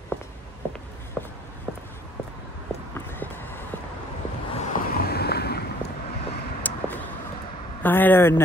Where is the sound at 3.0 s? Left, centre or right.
Centre.